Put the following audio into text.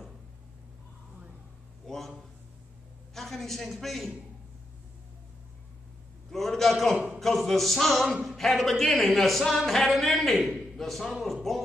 One. How can these things be? Glory to God, because the Son had a beginning. The Son had an ending. The Son was born.